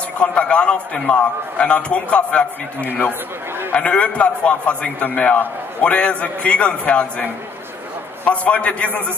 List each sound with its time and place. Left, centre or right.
0.2 s a man's voice: left
8.3 s a man's voice: centre